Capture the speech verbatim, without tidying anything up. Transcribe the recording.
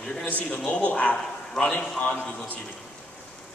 You're gonna see the mobile app running on Google T V.